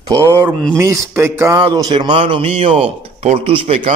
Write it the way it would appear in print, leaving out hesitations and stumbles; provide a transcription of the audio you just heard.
Por mis pecados, hermano mío, por tus pecados.